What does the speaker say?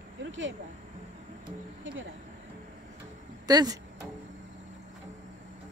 이렇게 해봐. 해별아. 댄스.